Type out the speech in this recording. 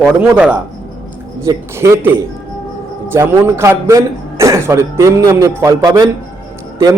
কর্ম দ্বারা যে খেটে যেমন খাটবেন, সরি, তেমনি আপনি ফল পাবেন। তেমনি।